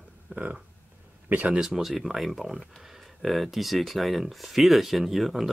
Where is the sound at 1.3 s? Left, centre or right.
Right.